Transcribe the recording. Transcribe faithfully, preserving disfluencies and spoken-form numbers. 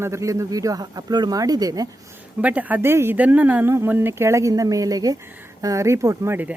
ಅದರಲ್ಲಿ ಒಂದು video upload ಮಾಡಿದ್ದೇನೆ. ಬಟ್ ಅದೇ ಇದನ್ನು ನಾನು ಮೊನ್ನೆ ಕೆಳಗಿಂದ ಮೇಲೆಗೆ ರಿಪೋರ್ಟ್ ಮಾಡಿದೆ.